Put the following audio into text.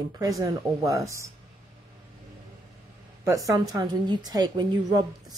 In prison or worse. But sometimes when you rob